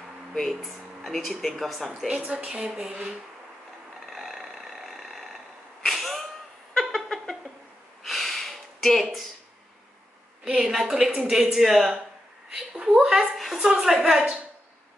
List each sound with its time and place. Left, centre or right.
0.3 s speech: centre
2.0 s speech: right
4.0 s vehicle: centre
5.9 s a sound: centre
6.7 s cat: centre
8.0 s a sound: centre
10.4 s a woman's voice: centre
12.7 s a woman's voice: centre